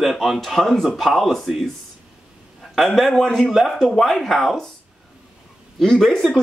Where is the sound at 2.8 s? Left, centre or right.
Centre.